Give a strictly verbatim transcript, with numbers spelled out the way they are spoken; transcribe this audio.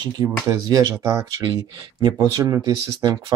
Bo to jest wieża, tak? Czyli niepotrzebny to jest system.